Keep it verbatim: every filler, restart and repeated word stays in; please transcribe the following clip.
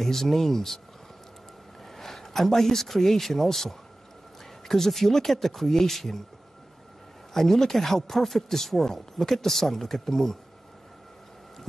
His names and by His creation also. Because if you look at the creation and you look at how perfect this world, look at the sun, look at the moon.